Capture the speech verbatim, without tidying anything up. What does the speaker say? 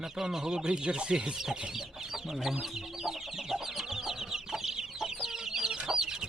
Напевно, голубий джерсієць такий маленький.